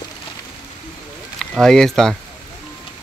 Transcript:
Ahí está.